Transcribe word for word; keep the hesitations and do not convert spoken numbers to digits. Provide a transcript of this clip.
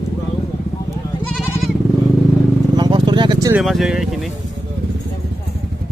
Emang posturnya kecil ya Mas ya kayak gini.